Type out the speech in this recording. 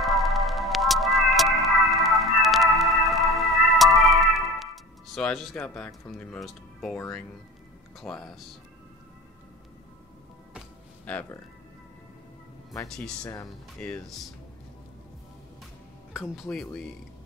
So I just got back from the most boring class ever. My TSEM is completely